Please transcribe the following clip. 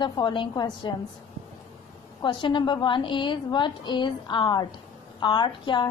The following questions. Question number 1 is, what is art? Art क्या?